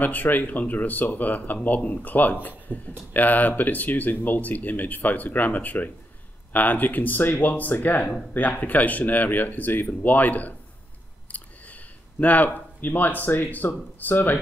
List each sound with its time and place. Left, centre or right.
0.0 s speech: left